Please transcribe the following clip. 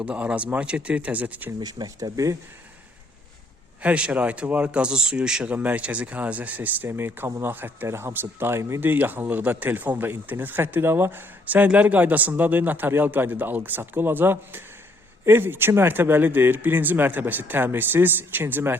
Araz marketi, təzə tikilmiş məktəbi. Hər şəraiti var. Qazı, suyu, işığı, mərkəzi kanalizasiya sistemi, kommunal xəttləri hamısı daimidir. Yaxınlıqda telefon və internet xətti də var. Sənədləri qaydasındadır. Notarial qaydada alqı-satqı olacaq. Ev iki mərtəbəlidir. Birinci mərtəbəsi təmirsiz, ikinci mərtəbəsi.